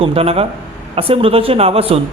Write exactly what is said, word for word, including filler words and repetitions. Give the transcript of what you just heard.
कुमठानाका असे मृताचे नाव असून.